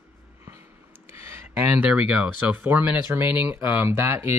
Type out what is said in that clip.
And there we go. So 4 minutes remaining. That